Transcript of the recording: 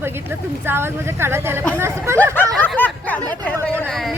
बघितलं, तुमचा आवाज माझ्या कानात यायला, पण असं पण.